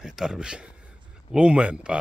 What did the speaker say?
Ei tarvis lumen päällä.